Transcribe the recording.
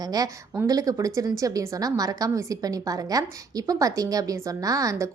உங்களுக்கு பிடிச்சிருந்துச்சி அப்படின்னு சொன்னால் மறக்காமல் விசிட் பண்ணி பாருங்கள். இப்போ பார்த்தீங்க அப்படின்னு சொன்னால் அந்த